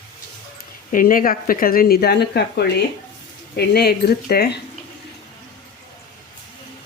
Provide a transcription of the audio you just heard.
ಎಣ್ಣೆಗೆ ಹಾಕ್ಬೇಕಾದ್ರೆ ನಿಧಾನಕ್ಕೆ ಹಾಕ್ಕೊಳ್ಳಿ, ಎಣ್ಣೆ ಎಗರುತ್ತೆ.